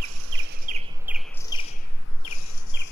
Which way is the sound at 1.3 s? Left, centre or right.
Centre.